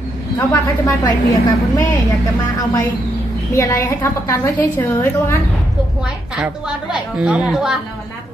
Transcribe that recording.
เขาว่าเขาจะมาไกลเกลี่ยกับคุณแม่อยากจะมาเอาใบมีอะไรให้ค้ำประกันไว้เฉยๆก็ว่างั้น ถูกหวยสามตัวด้วยสองตัว